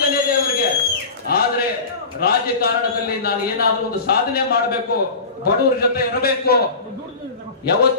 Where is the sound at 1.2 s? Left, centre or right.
Left.